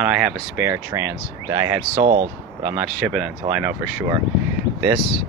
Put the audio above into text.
I have a spare trans that I had sold, but I'm not shipping it until I know for sure. This